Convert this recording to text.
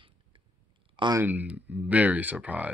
I'm very surprised.